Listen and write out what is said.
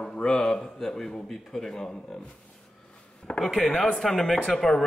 Rub that we will be putting on them. Okay, now it's time to mix up our